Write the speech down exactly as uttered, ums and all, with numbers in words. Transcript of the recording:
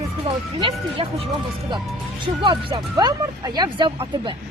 Сказали приветствие, я хочу вам розказати, що Влад взяв Велмарт, а я взяв А Т Б.